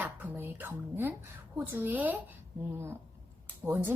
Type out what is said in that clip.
아픔을 겪는 호주의 원주.